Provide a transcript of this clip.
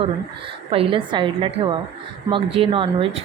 करून पहिलं साईडला ठेवावं. मग जे नॉनव्हेज.